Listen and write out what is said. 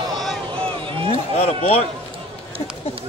That a boy.